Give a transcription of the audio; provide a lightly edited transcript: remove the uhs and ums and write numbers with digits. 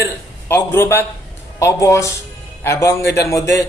অগ্রভাগ অবশ এবং এটার মধ্যে।